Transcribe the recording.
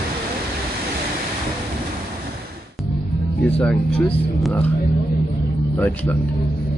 Wir sagen Tschüss nach Deutschland.